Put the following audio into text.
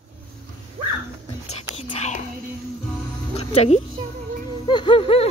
갑자기 자요. 갑자기?